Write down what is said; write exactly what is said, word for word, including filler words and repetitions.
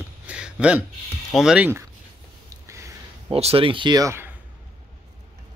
Then, on the ring, what's the ring here?